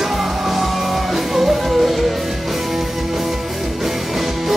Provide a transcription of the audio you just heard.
(no speech)